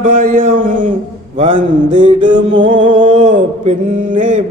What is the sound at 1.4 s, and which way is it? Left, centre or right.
Mantra, right.